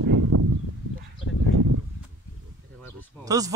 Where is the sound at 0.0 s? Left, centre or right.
Right.